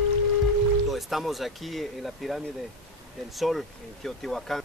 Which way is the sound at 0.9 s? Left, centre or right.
Centre.